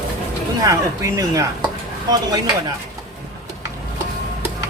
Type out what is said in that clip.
เพิ่งห่างอกปีหนึ่งอ่ะ พ่อต้องไว้หนวดอ่ะ